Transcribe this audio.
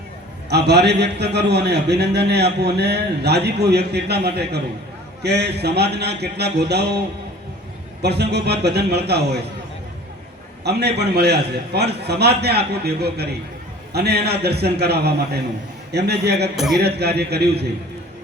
આભારે વ્યક્ત કરું અને અભિનંદન આપું અને રાજીપો વ્યક્ત એટલા માટે કરું કે સમાજના કેટલા ગોદાઓ પ્રસંગોપાત બધાને મળતા હોય છે, અમને પણ મળ્યા છે, પણ સમાજને આખો ભેગો કરી અને એના દર્શન કરાવવા માટેનું એમને જે ભગીરથ કાર્ય કર્યું છે.